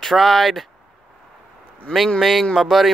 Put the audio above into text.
Tried Mingming, my buddy